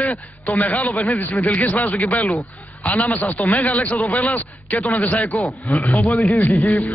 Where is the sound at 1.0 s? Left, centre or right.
Left.